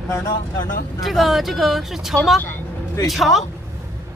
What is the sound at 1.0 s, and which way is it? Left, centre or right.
Speech, centre.